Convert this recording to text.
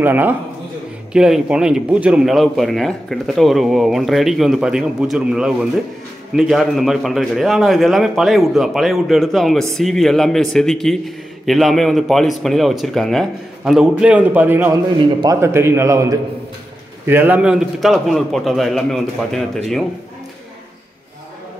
இல்லைனா கீழே இறங்கி போனால் இங்கே பூஜை ரூம் நிலவு பாருங்கள். கிட்டத்தட்ட ஒரு 1.5 அடிக்கு வந்து பார்த்திங்கன்னா பூஜை ரூம் நிலவு வந்து இன்றைக்கி யாரும் இந்த மாதிரி பண்ணுறது கிடையாது. ஆனால் இது எல்லாமே பழைய வுட்டு தான். பழைய வுட்டு எடுத்து அவங்க சீவி எல்லாமே செதுக்கி எல்லாமே வந்து பாலிஷ் பண்ணி தான் வச்சுருக்காங்க. அந்த வுட்லேயே வந்து பார்த்திங்கன்னா வந்து நீங்கள் பார்த்தா தெரியும் நல்லா வந்து இது எல்லாமே வந்து பித்தளை பூணல் போட்டதா எல்லாமே வந்து பார்த்திங்கன்னா தெரியும்.